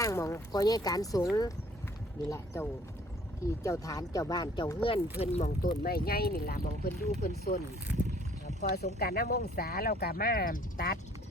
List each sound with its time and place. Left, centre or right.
0.0 s speech: centre
2.3 s speech: centre; by 7.6 s left
7.9 s speech: centre
8.7 s speech: left